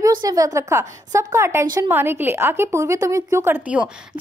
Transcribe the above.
भी उसने व्रत रखा सबका अटेंशन पाने के लिए। आखिर पूर्वी तुम ये क्यों करती हो?